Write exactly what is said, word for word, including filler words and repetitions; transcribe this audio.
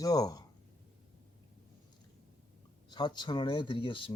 사천 원에 드리겠습니다.